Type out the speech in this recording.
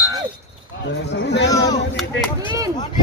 There's a whistle.